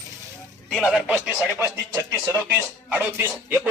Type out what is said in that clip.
3035, 35.5, 36, 37, 38, 39.